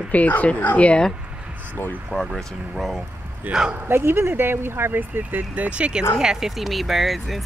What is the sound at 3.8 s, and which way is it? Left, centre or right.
Speech, right.